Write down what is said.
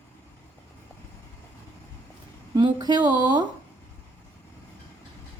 মুখেও।